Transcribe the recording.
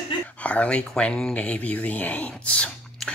Harley Quinn gave you the ain'ts.